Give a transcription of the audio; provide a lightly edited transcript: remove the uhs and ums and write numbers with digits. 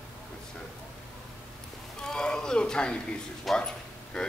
Good set. Oh, little tiny pieces. Watch. Good.